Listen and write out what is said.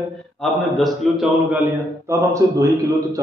आपने 10 किलो चावल उगा लिया तो आप हमसे 2 ही किलो तो।